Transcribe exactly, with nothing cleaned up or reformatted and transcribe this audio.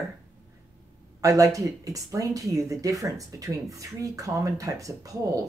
I'd like to explain to you the difference between three common types of poles.